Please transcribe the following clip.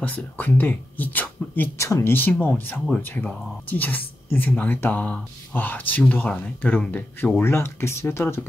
봤어요. 근데 2020만 원치 산 거예요, 제가. 진짜 인생 망했다. 아, 지금도 화가 나네. 여러분들, 그게 올랐겠어요? 떨어졌겠어요?